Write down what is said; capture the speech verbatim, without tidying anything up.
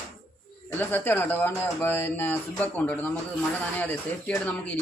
എല്ലാം സെറ്റാണ് കേട്ടോ. വേണ്ട, പിന്നെ സിബൊക്കെ ഉണ്ട് കേട്ടോ. നമുക്ക് മഴ നനയാതെ സേഫ്റ്റിയായിട്ട് നമുക്ക്.